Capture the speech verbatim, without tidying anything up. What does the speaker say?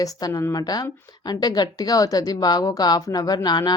వేస్తాను అనమాట. అంటే గట్టిగా అవుతుంది బాగా, ఒక half an hour నాన.